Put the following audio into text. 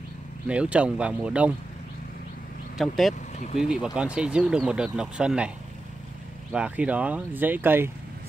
Nếu trồng vào mùa đông trong Tết thì quý vị bà con sẽ giữ được một đợt lộc xuân này, và khi đó rễ cây.